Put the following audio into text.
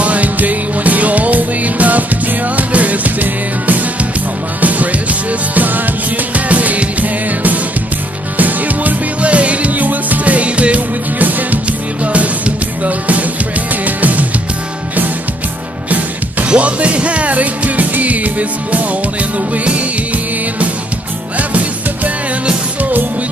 Fine day when you're old enough to understand how much precious times you had in hand. It would be late and you will stay there with your empty device and without your friend. What they had and could give is blown in the wind. Left is the band of soul.